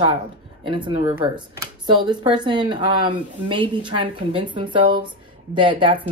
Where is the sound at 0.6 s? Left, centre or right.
Right.